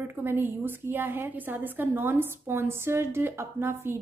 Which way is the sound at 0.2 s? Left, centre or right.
Right.